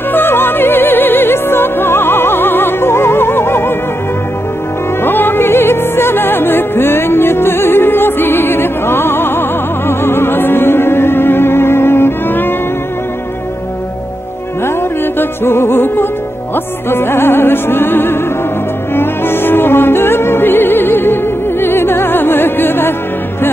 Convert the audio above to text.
Talan éjszakákon, a két szemem könnytől azért ázik. Mert a csókot, azt az elsőt soha többé nem követtem.